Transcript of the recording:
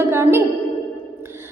కానీ.